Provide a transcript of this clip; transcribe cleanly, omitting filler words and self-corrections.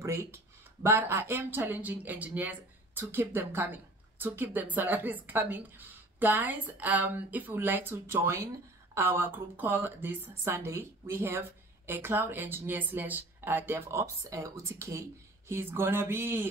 Break, but I am challenging engineers to keep them coming, to keep them salaries coming. Guys, if you would like to join our group call this Sunday, we have a cloud engineer slash DevOps, UTK. He's gonna be